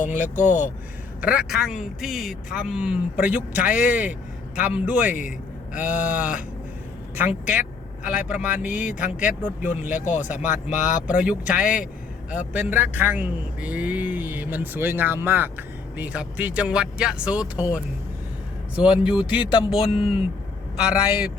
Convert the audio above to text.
แล้วก็ ระฆังที่ทำประยุกต์ใช้ทำด้วย ถังแก๊สอะไรประมาณนี้ถังแก๊สรถยนต์ แล้วก็สามารถมาประยุกต์ใช้เป็นระฆังนี่มันสวยงามมากนี่ครับที่จังหวัดยะโสธร ส่วนอยู่ที่ตำบล อะไร